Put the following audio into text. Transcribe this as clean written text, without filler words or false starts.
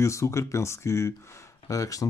Açúcar. Penso que a questão